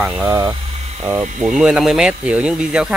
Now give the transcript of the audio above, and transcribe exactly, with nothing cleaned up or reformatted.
Khoảng uh, bốn mươi năm mươi mét. Thì ở những video khác.